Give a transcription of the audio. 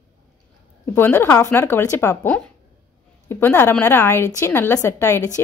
இப்போ வந்து ஒரு half an hour கழிச்சு பார்ப்போம். இப்போ வந்து அரை மணி நேரம் ஆயிடுச்சு, நல்லா செட் ஆயிடுச்சு.